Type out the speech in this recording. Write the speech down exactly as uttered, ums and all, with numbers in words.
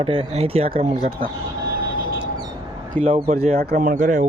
માટે અહીંથી આક્રમણ કરતા. કિલ્લા ઉપર જે આક્રમણ કરે.